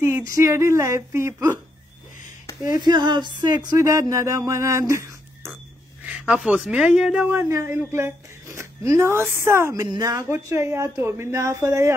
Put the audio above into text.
Share the life, people. If you have sex with another man and at first me I hear that one, yeah, it look like, no sir, me nah go try at all, me nah follow you.